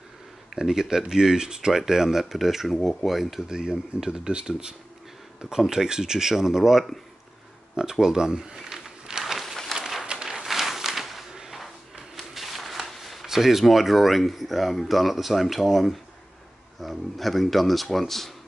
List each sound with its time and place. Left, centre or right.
0.6 s speech: centre
3.4 s speech: centre
7.7 s a sound: centre
9.8 s bird: centre
10.1 s a sound: centre
12.2 s speech: centre